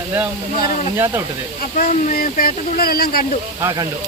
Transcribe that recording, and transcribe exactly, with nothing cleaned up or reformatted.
മുഞ്ഞാത്ത വിട്ടത്. അപ്പം ഏ, പേട്ടതുള്ളലെല്ലാം കണ്ടു. ആ, കണ്ടു.